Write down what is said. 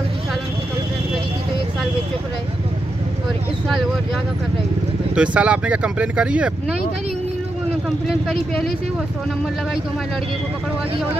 अगली साल उनकी कंप्लेंट करी थी तो एक साल वे चुप रहे और इस साल और ज़्यादा कर रही है। तो इस साल आपने क्या कंप्लेन करी है? नहीं करी, उन्हीं लोगों ने कंप्लेंट करी पहले से, वो 100 नंबर लगाई तो हमारे लड़के को पकड़वा दिया।